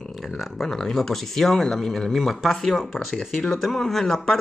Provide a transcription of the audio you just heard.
bueno, en la misma posición, en el mismo espacio, por así decirlo. Tenemos en la parte